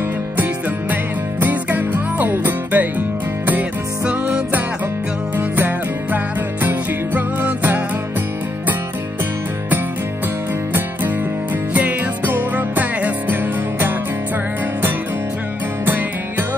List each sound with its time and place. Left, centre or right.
1.4 s music: right
6.1 s music: right
11.7 s music: right
15.8 s music: right